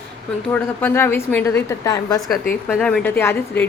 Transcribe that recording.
म्हणून थोडंसं 15-20 मिनटं तरी तर टाईमपास करते. 15 मिनटं ती आधीच रेडी.